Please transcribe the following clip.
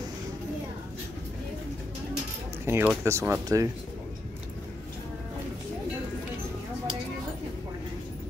Can you look this one up too? What are you looking for?